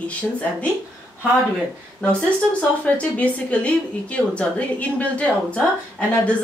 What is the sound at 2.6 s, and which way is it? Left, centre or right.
A woman's voice, centre.